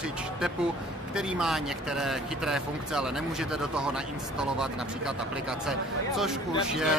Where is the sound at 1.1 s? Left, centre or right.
Centre.